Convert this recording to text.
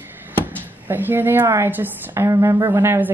But here they are. I remember when I was a